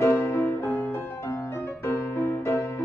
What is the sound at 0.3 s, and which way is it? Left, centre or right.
Music, left.